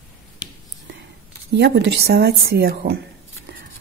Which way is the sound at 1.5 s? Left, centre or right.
Right.